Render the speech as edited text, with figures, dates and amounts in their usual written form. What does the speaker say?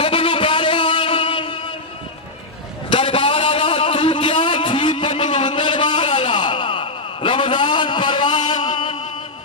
ببلو پہلوان دربار والا، توں تیار تھی ببلو دربار والا۔ رمضان پہلوان۔